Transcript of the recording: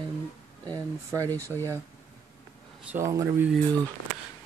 And Friday, so yeah. So I'm gonna review.